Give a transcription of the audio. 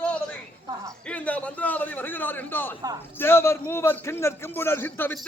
இந்த மந்திராவதி வருகிறார் என்றால் தேவர் மூவர் கிண்ணர் கிம்புணர் சித்த வித்த.